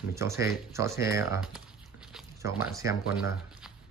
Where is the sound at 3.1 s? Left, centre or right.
Centre.